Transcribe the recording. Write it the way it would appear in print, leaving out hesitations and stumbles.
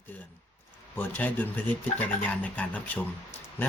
เตือน โปรดใช้ดุลพินิจพิจารณาในการรับชม และ